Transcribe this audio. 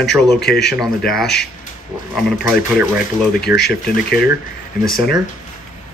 Central location on the dash. I'm going to probably put it right below the gear shift indicator in the center.